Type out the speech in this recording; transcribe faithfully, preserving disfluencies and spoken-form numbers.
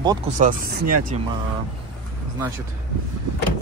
Работку со снятием, значит,